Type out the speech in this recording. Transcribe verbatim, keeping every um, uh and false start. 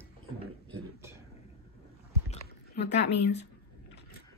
Edit. What that means.